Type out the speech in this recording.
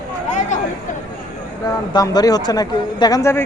এটা দামদারি হচ্ছে নাকি দেখান যাবে?